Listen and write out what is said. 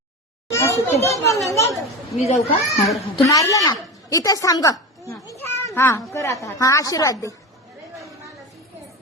मी जाऊ का? तू मारलं ना, इथंच थांब ग. हा. कर आता. हा, आशीर्वाद दे.